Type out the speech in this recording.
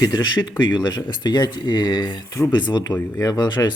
Під решіткою стоять труби з водою. Я вважаю.